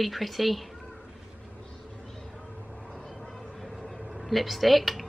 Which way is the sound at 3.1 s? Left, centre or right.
Centre.